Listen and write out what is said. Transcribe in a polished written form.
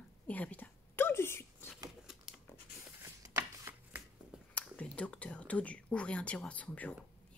Et répéta: Tout de suite. Le docteur Dodu ouvrit un tiroir de son bureau.